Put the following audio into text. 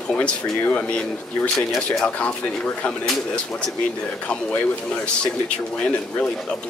Points for you. I mean, you were saying yesterday how confident you were coming into this. What's it mean to come away with another signature win and really a